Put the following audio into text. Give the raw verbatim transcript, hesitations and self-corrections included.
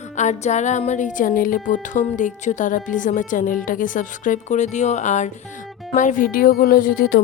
আর যারা আমার এই চ্যানেলে প্রথম দেখছো, তারা প্লিজ আমার চ্যানেলটাকে সাবস্ক্রাইব করে দিও। আর আমার ভিডিওগুলো যদি।